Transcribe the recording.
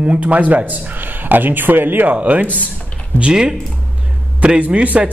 Muito mais vértices. A gente foi ali, ó, antes de 3.700.